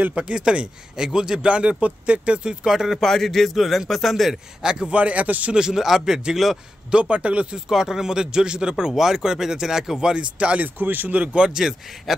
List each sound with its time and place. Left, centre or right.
0.1 s a man's voice: centre
2.6 s speech: centre
3.1 s a man's voice: centre
4.6 s speech: centre
4.9 s a man's voice: right
5.6 s speech: centre
6.9 s a man's voice: right
7.5 s speech: centre
10.6 s speech: right
11.4 s speech: centre
12.1 s a man's voice: centre